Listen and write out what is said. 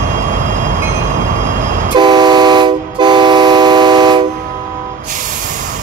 (no speech)